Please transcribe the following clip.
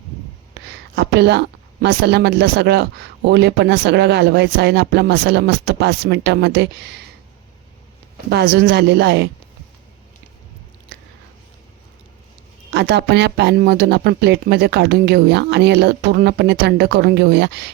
आपल्याला मसाल्यामधला सगळा ओलेपणा सगळा घालवायचा आहे आणि आपला मसाला मस्त 5 मिनटामध्ये भाजून झालेला आहे. आता आपण या पॅनमधून आपण प्लेटमध्ये काढून घेऊया आणि याला पूर्णपणे थंड करून घेऊया.